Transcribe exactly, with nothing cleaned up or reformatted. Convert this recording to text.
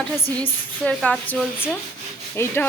একটা সিরিজের কাজ চলছে। এইটা।